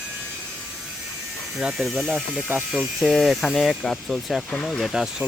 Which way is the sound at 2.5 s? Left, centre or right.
Right.